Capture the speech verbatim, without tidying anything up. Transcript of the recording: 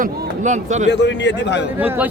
Loan. ইয়ে করে নিয়ে দি ভাই।